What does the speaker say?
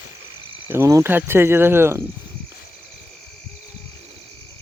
এখন উঠাচ্ছে, এই যে দেখুন।